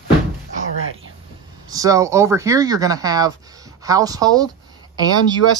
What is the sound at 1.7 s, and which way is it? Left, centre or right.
Speech, centre.